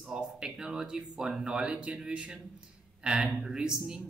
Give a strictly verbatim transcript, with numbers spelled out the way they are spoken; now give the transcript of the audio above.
Of technology for knowledge generation and reasoning.